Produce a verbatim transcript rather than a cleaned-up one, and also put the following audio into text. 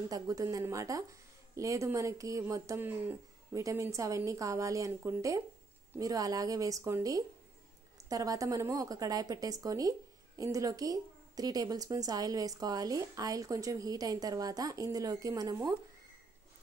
తగ్గుతుందనమాట. లేదు మనకి మొత్తం విటమిన్స్ అవన్నీ కావాలి అనుకుంటే మీరు అలాగే వేసుకోండి. తర్వాత మనము ఒక కడాయి పెట్టేసుకొని ఇందులోకి three tablespoons oil వేసుకోవాలి. ఆయిల్ కొంచెం హీట్ అయిన తర్వాత ఇందులోకి మనము